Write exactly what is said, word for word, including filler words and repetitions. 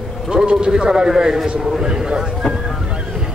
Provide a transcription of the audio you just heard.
Tototurika vari vairi vese, murume nemukadzi.